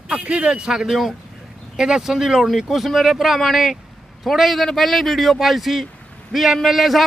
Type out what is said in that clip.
اکھی دیکھ سکدے ہو، ایہہ دسن دی لوڑ نہیں۔ کجھ میرے بھراواں نے تھوڑے جیہے دن پہلاں ہی ویڈیو پائی سی وی ایم ایل اے صاحب۔